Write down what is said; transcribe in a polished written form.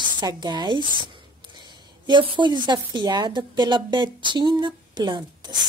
Sagaz. Eu fui desafiada pela Betina Plantas.